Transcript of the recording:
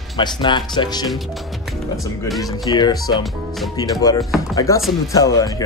My snack section. Got some goodies in here, some peanut butter. I got some Nutella in here.